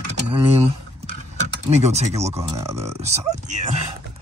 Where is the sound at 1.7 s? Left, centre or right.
Centre.